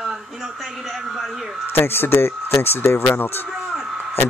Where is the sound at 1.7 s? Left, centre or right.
Left.